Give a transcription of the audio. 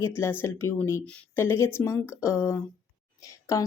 घेतलं असेल पिहूने, तर लगेच मग.